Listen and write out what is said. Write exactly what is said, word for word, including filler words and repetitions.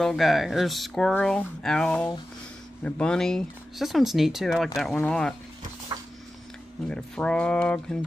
Little guy. There's a squirrel, owl, and a bunny. This one's neat too. I like that one a lot. We got a frog and